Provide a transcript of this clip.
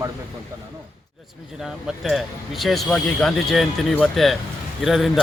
ಮಾಡಬೇಕು ಅಂತ ನಾನು. ದಶಮಿ ದಿನ ಮತ್ತು ವಿಶೇಷವಾಗಿ ಗಾಂಧಿ ಜಯಂತಿನೂ ಇವತ್ತೇ ಇರೋದ್ರಿಂದ.